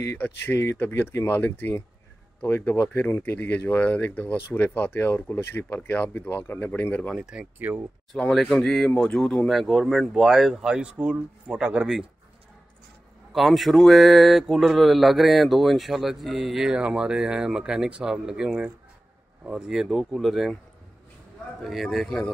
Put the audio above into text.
अच्छी तबीयत की मालिक थी। तो एक दफ़ा फिर उनके लिए जो है एक दफ़ा सूरह फातिहा और कुल शरीफ पढ़ के आप भी दुआ करने, बड़ी मेहरबानी, thank you. अस्सलाम वालेकुम जी, मौजूद हूँ मैं government boys high school मोटा गरबी। काम शुरू है, कूलर लग रहे हैं दो इंशाल्लाह जी। ये हमारे हैं मैकेनिक साहब लगे हुए हैं और ये दो कूलर हैं, तो ये देख लें।